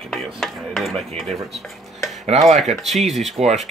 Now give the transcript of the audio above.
It is. It doesn't make any difference. And I like a cheesy squash.